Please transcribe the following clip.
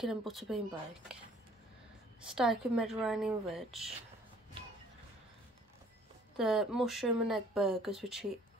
And butterbean bake, steak with Mediterranean veg, the mushroom and egg burgers with